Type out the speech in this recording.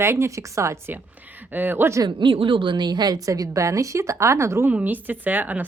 Середня фіксація. Отже, мій улюблений гель — це від Benefit, а на другому місці це